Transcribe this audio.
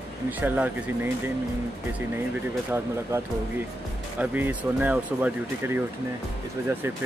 इंशाल्लाह किसी नई दिन किसी नई वीडियो के साथ मुलाकात होगी। अभी सोना है और सुबह ड्यूटी के लिए उठना है, इस वजह से।